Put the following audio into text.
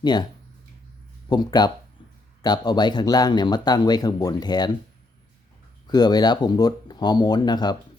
เนี่ย ผมกลับเอาใบข้างล่างเนี่ยมาตั้งไว้ข้างบนแทน เพื่อเวลาผมลดฮอร์โมนนะครับ